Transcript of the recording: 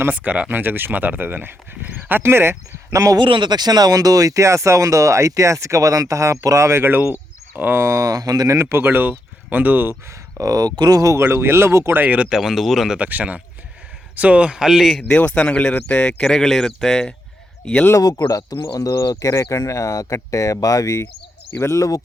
ನಮಸ್ಕಾರ, ನಾನು ಜಗದೀಶ್ ಮಾತಾಡ್ತಾ ಇದ್ದೇನೆ. ಆದ್ಮೇಲೆ ನಮ್ಮ ಊರು ಅಂದ ತಕ್ಷಣ ಒಂದು ಇತಿಹಾಸ, ಒಂದು ಐತಿಹಾಸಿಕವಾದಂತಹ ಪುರಾವೆಗಳು, ಒಂದು ನೆನಪುಗಳು, ಒಂದು ಕುರುಹುಗಳು ಎಲ್ಲವೂ ಕೂಡ ಇರುತ್ತೆ ಒಂದು ಊರು ಅಂದ ತಕ್ಷಣ. ಸೊ ಅಲ್ಲಿ ದೇವಸ್ಥಾನಗಳಿರುತ್ತೆ, ಕೆರೆಗಳಿರುತ್ತೆ, ಎಲ್ಲವೂ ಕೂಡ ತುಂಬ ಒಂದು ಕೆರೆ, ಕಟ್ಟೆ, ಬಾವಿ ಇವೆಲ್ಲವೂ.